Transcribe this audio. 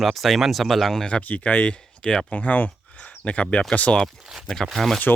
หรับใส่มันสำปะหลังนะครับขี้ไก่แกบของเฮา นะครับแบบกระสอบนะครับพามาชม